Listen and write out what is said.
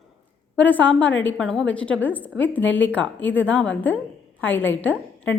ஒரு சாம்பார் ரெடி பண்ணுவோம். Vegetables with நெல்லிக்காய், இதுதான் வந்து ஹைலைட்டு.